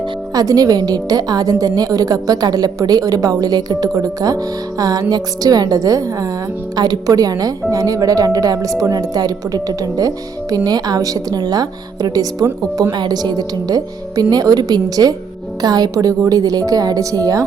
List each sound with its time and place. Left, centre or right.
0.3 s a woman's voice: right
12.9 s a woman's voice: right